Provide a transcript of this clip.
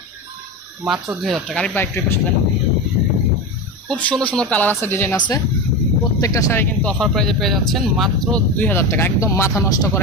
মাত্র 2000 টাকা। আরেক একটু পাশে দেন। খুব সুন্দর সুন্দর কালার আছে, ডিজাইন আছে। প্রত্যেকটা শাড়ি কিন্তু অফার প্রাইসে পেয়ে যাচ্ছেন মাত্র 2000 টাকা। একদম মাথা নষ্ট করে।